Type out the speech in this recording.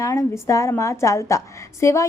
વિસ્તારમાં ચાલતા સેવા.